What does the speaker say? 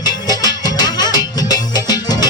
আহা।